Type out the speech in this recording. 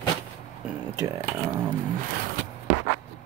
Okay.